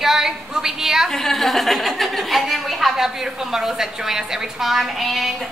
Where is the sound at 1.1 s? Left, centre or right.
Centre.